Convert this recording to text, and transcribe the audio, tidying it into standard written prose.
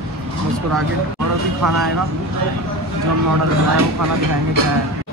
मुस्कुरा के। और अभी खाना आएगा जो हमने ऑर्डर करा है, वो खाना दिखाएंगे क्या है।